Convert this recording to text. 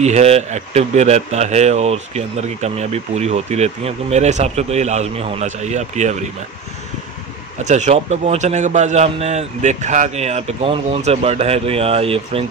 है, एक्टिव भी रहता है और उसके अंदर की कमियां भी पूरी होती रहती हैं। तो मेरे हिसाब से तो ये लाजमी होना चाहिए आपकी एवरी में। अच्छा, शॉप पे पहुंचने के बाद जब हमने देखा कि यहाँ पे कौन कौन से बर्ड हैं, तो यहाँ ये फ्रेंच।